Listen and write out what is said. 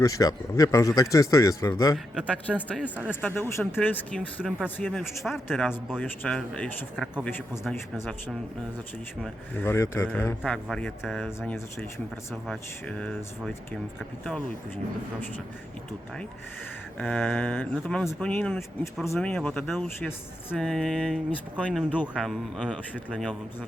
Światła. Wie pan, że tak często jest, prawda? No tak często jest, ale z Tadeuszem Trylskim, z którym pracujemy już czwarty raz, bo jeszcze w Krakowie się poznaliśmy, zaczęliśmy Varieté, tak? Tak, Varieté, zanim zaczęliśmy pracować z Wojtkiem w Kapitolu i później w Bydgoszczy i tutaj. No to mamy zupełnie inną niż porozumienie, bo Tadeusz jest niespokojnym duchem oświetleniowym, to znaczy